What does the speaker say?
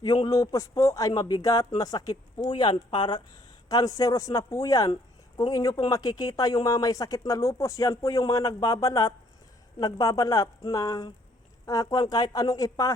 Yung lupus po ay mabigat na sakit po yan, para cancerous na po yan. Kung inyo pong makikita yung mga may sakit na lupus, yan po yung mga nagbabalat na kahit anong.